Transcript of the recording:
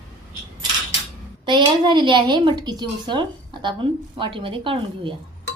तयार झालेली आहे मटकीची उसळ. आता आपण वाटीमध्ये काढून घेऊया.